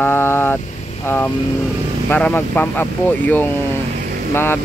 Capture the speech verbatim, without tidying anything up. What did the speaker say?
At um, para mag-pump up po yung mga